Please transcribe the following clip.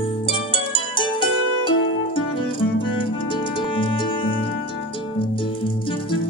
(no speech)